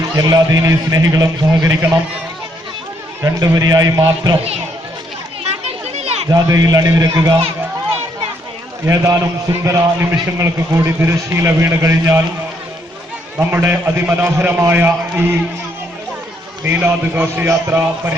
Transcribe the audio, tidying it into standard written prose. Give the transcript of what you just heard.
എല്ലാ ദീനീ സ്നേഹികളും സഹകരിക്കണം. രണ്ടുപേരിയായി മാത്രം ജാഥയിൽ അണിനിരക്കുക. ഏതാനും സുന്ദര നിമിഷങ്ങൾക്ക് കൂടി തിരശ്ശീല വീണ് കഴിഞ്ഞാൽ നമ്മുടെ അതിമനോഹരമായ ഈ മീലാദ് ഘോഷയാത്ര.